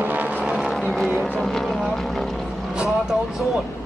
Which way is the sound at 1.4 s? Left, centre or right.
Centre.